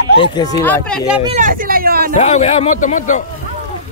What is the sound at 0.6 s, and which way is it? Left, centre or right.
Speech, centre.